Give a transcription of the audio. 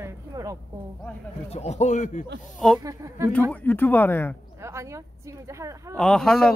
힘을 얻고. 그렇죠. 어이. 유튜브 하네. 아니요, 지금 이제 아, 하려고.